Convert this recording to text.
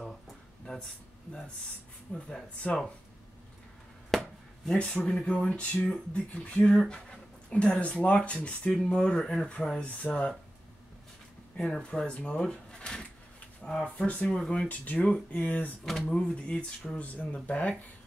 So that's with that. So next we're going to go into the computer that is locked in student mode or enterprise mode. First thing we're going to do is remove the 8 screws in the back.